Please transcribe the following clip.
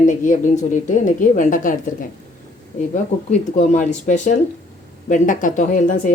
இன்றைக்கி அப்படின்னு சொல்லிட்டு இன்றைக்கி வெண்டைக்காய் எடுத்திருக்கேன். இப்போ cook with Comali special வெண்டைக்காய் தொகையல் தான் செய்ய.